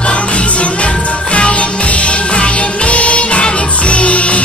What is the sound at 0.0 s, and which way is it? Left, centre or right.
Music, left.